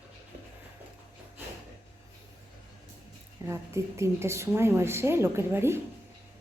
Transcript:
রাত্রি 3টের সময় এসে লোকের বাড়ি।